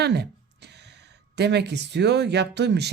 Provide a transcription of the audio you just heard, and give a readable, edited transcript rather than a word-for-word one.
Yani demek istiyor, yaptığım işe.